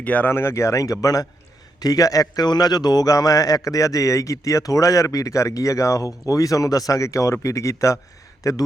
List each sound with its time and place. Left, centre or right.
0.0 s speech: left
0.3 s a man's voice: left